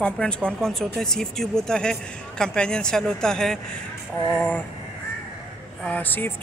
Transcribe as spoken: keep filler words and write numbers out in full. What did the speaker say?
Components कौन कौन से होते हैं? सीव ट्यूब होता है, कंपेनियन सेल होता है और सीव।